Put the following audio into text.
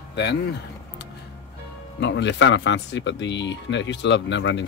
Then, not really a fan of fantasy, but I used to love Neverending